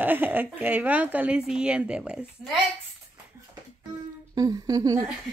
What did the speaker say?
Ok, vamos con el siguiente, pues. Next.